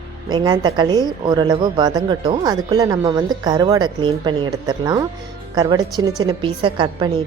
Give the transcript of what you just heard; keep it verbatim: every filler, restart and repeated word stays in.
வெங்காயம் தக்காளி ஓரளவு வதங்கட்டும். அதுக்குள்ளே நம்ம வந்து கருவாடை க்ளீன் பண்ணி எடுத்துடலாம். கருவாடை சின்ன சின்ன பீஸாக கட் பண்ணி.